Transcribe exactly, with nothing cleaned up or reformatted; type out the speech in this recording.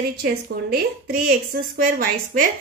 చేసుకోండి three x square y square.